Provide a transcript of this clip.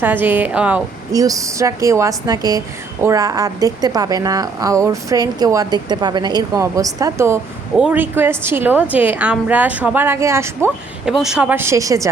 যে ইউসরাকে, ওয়াসনাকে ওরা আর দেখতে পাবে না, ওর ফ্রেন্ডকে ও আর দেখতে পাবে না, এরকম অবস্থা। তো ওর রিকোয়েস্ট ছিল যে আমরা সবার আগে আসব এবং সবার শেষে যাব।